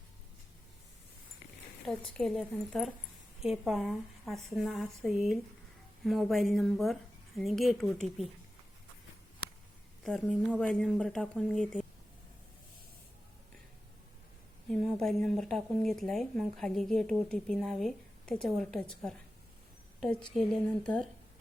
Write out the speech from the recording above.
Touch केल्यानंतर हे पहा, असं ना असं येईल, मोबाईल नंबर आणि गेट OTP. तर मी मोबाईल नंबर टाकून घेते. मी मोबाईल नंबर टाकून घेतला आहे. मग खाली गेट OTP नाव आहे, त्याच्यावर टच करा. टच केल्यानंतर.